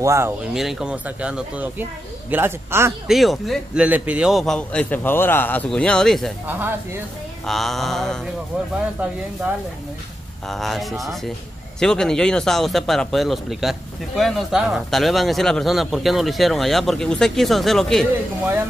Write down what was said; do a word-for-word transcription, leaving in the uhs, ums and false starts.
Wow, y miren cómo está quedando todo aquí. Gracias. Ah, tío, ¿Sí? Le, le pidió favor, este favor a, a su cuñado, dice. Ajá, así es. Ah. Ajá, le pidió favor, vaya, está bien, dale. Me dijo. Ah, sí, sí, sí. Sí, porque ni yo no estaba usted para poderlo explicar. Sí, pues, no estaba. Ajá. Tal vez van a decir las personas, ¿por qué no lo hicieron allá? Porque usted quiso hacerlo aquí. Sí, como allá.